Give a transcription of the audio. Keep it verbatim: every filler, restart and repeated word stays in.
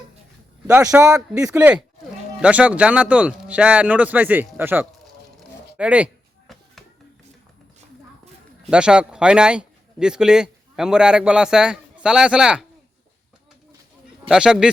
দর্শক ডিসকুলি। দর্শক জান্নাতুল, সে নুডলস পাইছে। দর্শক রেডি। দর্শক হয় নাই ডিসকুলি। এম্বরে আরেক বল আছে, চালা চালা। দর্শক।